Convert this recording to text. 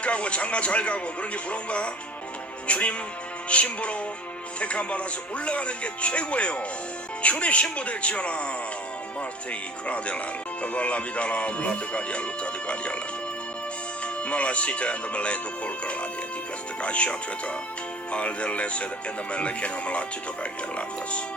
가고 장가 잘 가고 그런 게 부러운가? 주님 신부로 택함 받아서 올라가는 게 최고예요. 주님 신부 될지어다. 마스테이 크라델라 발라비다라 블라드가리아 루타드가리알라 말라시타 앤드 멜레도 콜칼라디아 디카스트 가샤트타 알델레세드 앤드 멜레케노 말라티토 가게라다스.